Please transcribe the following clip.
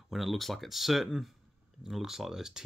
When it looks like it's certain, it looks like those